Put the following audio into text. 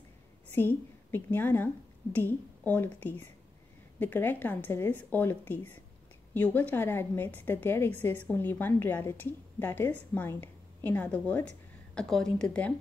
C. Vijnana. D. All of these. The correct answer is all of these. Yogachara admits that there exists only one reality, that is, mind. In other words, according to them,